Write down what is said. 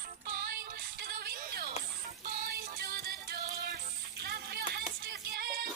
Point to the window, point to the door. Clap your hands together.